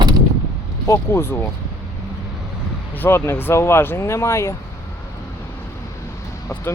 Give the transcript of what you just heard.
По кузову жодних зауважень немає.